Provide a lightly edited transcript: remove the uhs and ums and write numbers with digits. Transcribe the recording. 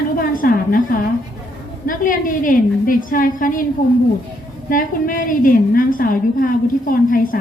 อนุบาล3นะคะ นักเรียนดีเด่น เด็กชายคณินพรหมบุตร และคุณแม่ดีเด่น นางสาวยุพาวุฒิกรไพศาล